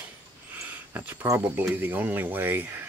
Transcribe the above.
That's probably the only way.